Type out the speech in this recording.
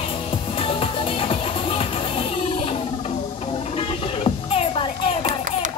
Everybody, everybody, everybody.